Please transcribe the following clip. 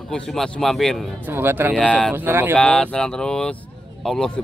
Kusuma Sumampir. Semoga terang terus ya, Bos. Terang ya, Bos. Terang terus. Allah.